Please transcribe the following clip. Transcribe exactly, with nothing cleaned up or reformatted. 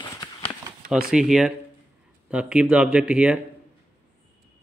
So see here, the keep the object here.